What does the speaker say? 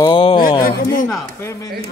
Es como Femenina.